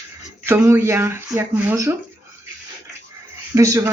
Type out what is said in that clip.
Тому я, як можу, виживаю.